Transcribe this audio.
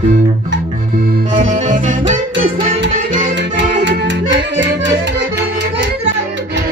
Somos amantes sangrientos, luchamos para encontrarnos.